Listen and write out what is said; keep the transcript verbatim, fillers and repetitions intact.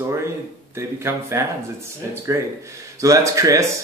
Story, they become fans. It's, it's great. So that's Chris.